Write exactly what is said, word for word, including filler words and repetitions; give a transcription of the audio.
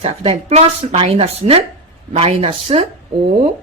자, 그 다음에 플러스 마이너스는 마이너스 오.